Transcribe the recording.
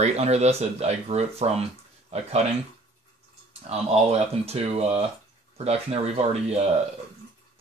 Under this, I grew it from a cutting all the way up into production there. We've already